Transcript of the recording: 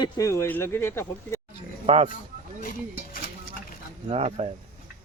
ওই লোকের একটা ভক্তি। 5 না 5।